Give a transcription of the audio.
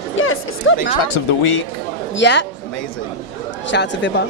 Yes, it's good, man. Tracks of the week. Yeah. Amazing. Shout out to Vibba.